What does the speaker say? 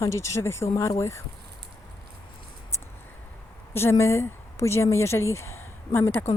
Sądzić żywych i umarłych, że my pójdziemy, jeżeli mamy taką